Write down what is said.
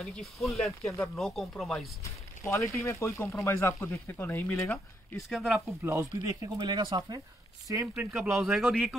यानी कि full length के अंदर no compromise, quality में कोई कॉम्प्रोमाइज आपको देखने को नहीं मिलेगा। इसके अंदर आपको ब्लाउज भी देखने को मिलेगा, साथ में सेम प्रिंट का ब्लाउज आएगा। और ये